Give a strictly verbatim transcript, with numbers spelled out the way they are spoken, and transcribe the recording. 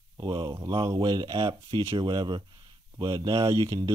Well, long-awaited app feature, whatever. But now you can do.